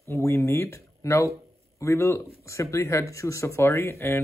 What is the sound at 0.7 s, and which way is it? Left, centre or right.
Speech, left.